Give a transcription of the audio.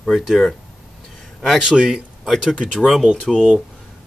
Right there. Actually, I took a Dremel tool.